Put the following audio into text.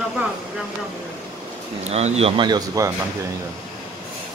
不然这样子。嗯，然后一碗卖60块，蛮便宜的。